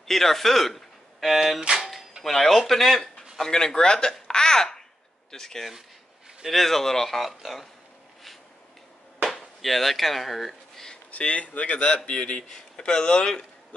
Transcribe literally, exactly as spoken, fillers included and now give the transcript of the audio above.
Heat our food. And when I open it, I'm gonna grab the, ah! Just kidding. It is a little hot though. Yeah, that kinda hurt. See, look at that beauty. I put a little,